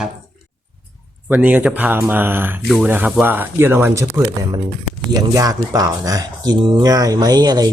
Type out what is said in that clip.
วันนี้ก็จะพามาดูนะครับว่าเยอรมันเชพเพิร์ดเนี่ยมันเลี้ยงยากหรือเปล่านะ กินง่ายไหมอะไร